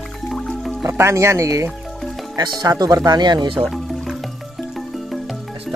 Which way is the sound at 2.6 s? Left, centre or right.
Right.